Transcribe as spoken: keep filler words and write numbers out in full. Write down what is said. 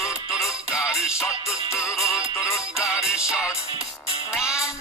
Daddy shark, do do do do do, daddy shark.